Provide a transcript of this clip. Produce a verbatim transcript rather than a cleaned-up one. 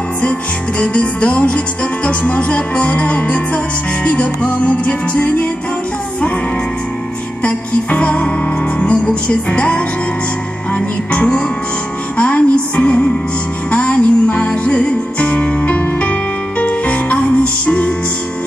Gdyby zdążyć, to ktoś może podałby coś i dopomógł dziewczynie. To fakt, taki fakt mógł się zdarzyć, ani czuć, ani snuć, ani marzyć, ani śnić.